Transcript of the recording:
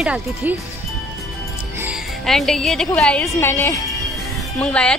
डालती थी। एंड ये देखो गाइस, मैंने मंगवाया।